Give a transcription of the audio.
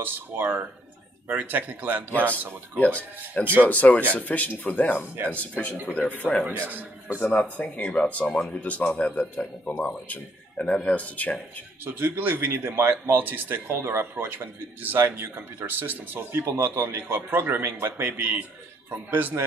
Who are very technical and advanced, I would call it. And so it's sufficient for them and sufficient for their friends, but they're not thinking about someone who does not have that technical knowledge, and that has to change. So do you believe we need a multi-stakeholder approach when we design new computer systems? So people not only who are programming, but maybe from business,